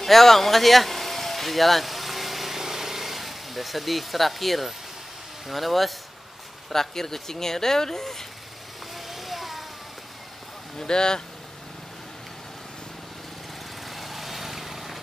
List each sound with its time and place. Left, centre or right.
0.0 s vehicle: centre
5.5 s speech: centre
6.7 s speech: centre
8.9 s vehicle: centre
10.8 s speech: left
13.8 s vehicle: centre